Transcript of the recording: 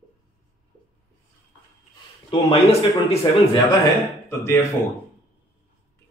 तो माइनस के 27 ज्यादा है, तो देयरफॉर।